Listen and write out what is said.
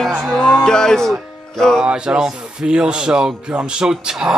Guys, I don't feel so good. I'm so tired.